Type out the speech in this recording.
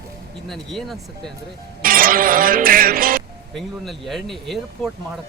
ಇದು ನನಗೆ ಏನು ಅನಿಸುತ್ತೆ ಅಂದರೆ, ಬೆಂಗಳೂರಿನಲ್ಲಿ ಎರಡನೇ ಏರ್ಪೋರ್ಟ್ ಮಾಡೋ.